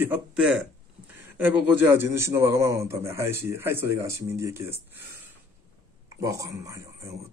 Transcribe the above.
やって、ここじゃあ地主のわがままのため廃止。はい、それが市民利益です。わかんないよね。